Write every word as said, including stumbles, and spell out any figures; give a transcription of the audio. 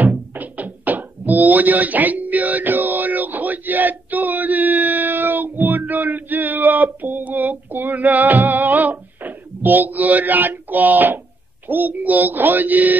모녀 생면을 허지했더니 오늘 제가 보겠구나. 목을 안고 통곡하니.